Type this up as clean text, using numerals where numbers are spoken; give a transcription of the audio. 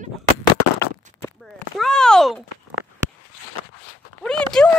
Bro! What are you doing?